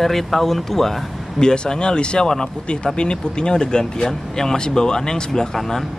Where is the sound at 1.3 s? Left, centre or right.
Left.